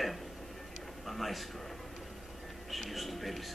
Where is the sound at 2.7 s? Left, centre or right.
Centre.